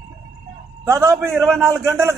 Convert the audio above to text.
దాదాపు 24 గంటల.